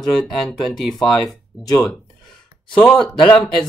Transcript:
125 joule. So, dalam